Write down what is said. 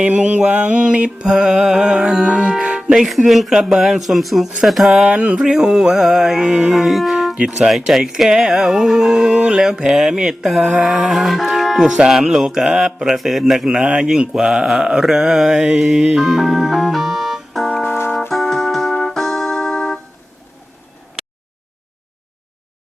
มุ่งหวังนิพพาน ได้คืนกลับบ้านสมสุขสถานเร็วไว จิตใสใจแก้วแล้วแผ่เมตตา ทั่วสามโลกาประเสริฐนักหนายิ่งกว่าอะไร